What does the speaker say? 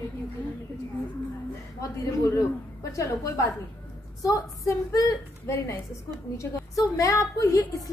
बहुत धीरे बोल रहे हो, पर चलो कोई बात नहीं। So simple, very nice. इसको नीचे कर। सो मैं आपको ये इसलिए।